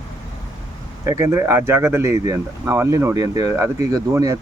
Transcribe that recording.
ಯಾಕೆಂದರೆ ಆ ಜಾಗದಲ್ಲೇ ಇದೆ ಅಂತ ನಾವು ಅಲ್ಲಿ ನೋಡಿ ಅಂತ ಹೇಳಿ ಅದಕ್ಕೆ ಈಗ ದೋಣಿ.